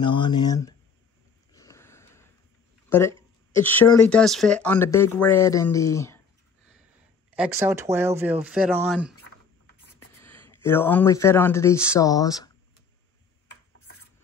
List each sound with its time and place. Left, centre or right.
0.0 s speech: centre
1.5 s a sound: centre
2.9 s speech: centre
7.2 s speech: centre